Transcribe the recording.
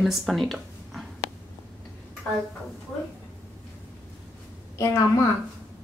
Miss பண்ணிட்டோம். அதுக்கப்புறம் எங்கள் அம்மா.